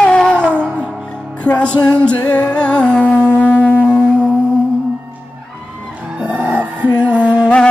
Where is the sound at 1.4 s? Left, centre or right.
Left.